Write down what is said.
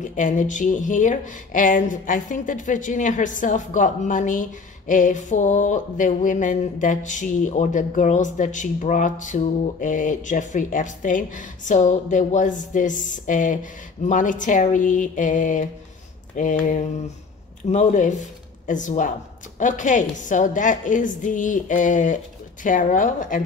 Energy here. And I think that Virginia herself got money for the women that she, or the girls that she brought to Jeffrey Epstein. So there was this monetary motive as well. Okay, so that is the tarot, and